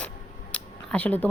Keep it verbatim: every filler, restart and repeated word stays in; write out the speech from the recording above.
আসলে।